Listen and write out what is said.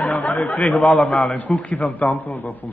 En dan kregen we allemaal een koekje van tante, want dat vond